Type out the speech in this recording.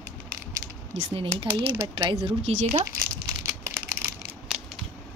जिसने नहीं खाई है एक बार ट्राई ज़रूर कीजिएगा।